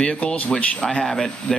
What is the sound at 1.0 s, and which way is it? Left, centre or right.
Speech, centre.